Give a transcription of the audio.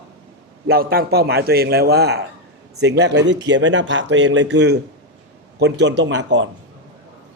เราตั้งเป้าหมายตัวเองแล้วว่า สิ่งแรกเลยที่เขียนไว้หน้าผากตัวเองเลยคือ คนจนต้องมาก่อน